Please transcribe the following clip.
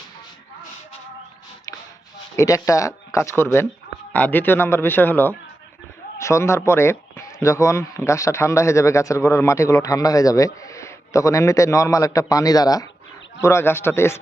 এটা একটা কাজ করবেন। আর দ্বিতীয় নাম্বার বিষয় হলো, সন্ধ্যার পরে যখন গাছটা ঠান্ডা হয়ে যাবে, গাছের গোড়ার মাটিগুলো ঠান্ডা হয়ে যাবে, তখন এমনিতে নর্মাল একটা পানি দ্বারা পুরো গাছটাতে।